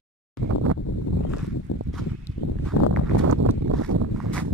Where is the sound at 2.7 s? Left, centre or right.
Left.